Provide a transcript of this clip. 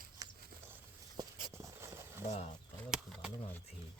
বাপ, আবার খুব ভালো মাছ দিই।